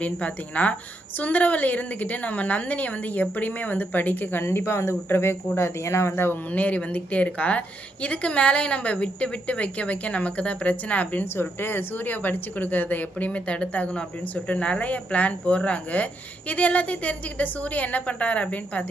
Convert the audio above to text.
அப்படின்னு பார்த்தீங்கன்னா, சுந்தரவல்லி இருந்துக்கிட்டு நம்ம நந்தினியை வந்து எப்படியுமே வந்து படிக்க கண்டிப்பாக வந்து விட்டுறவே கூடாது. ஏன்னா வந்து அவள் முன்னேறி வந்துக்கிட்டே இருக்கா. இதுக்கு மேலே நம்ம விட்டு விட்டு வைக்க வைக்க நமக்கு தான் பிரச்சனை அப்படின்னு சொல்லிட்டு சூர்யா படித்து கொடுக்கறத எப்படியுமே தடுத்தாகணும் அப்படின்னு சொல்லிட்டு நிறைய பிளான் போடுறாங்க. இது எல்லாத்தையும் தெரிஞ்சுக்கிட்ட சூர்யா என்ன பண்ணுறாரு அப்படின்னு பார்த்தீங்கன்னா,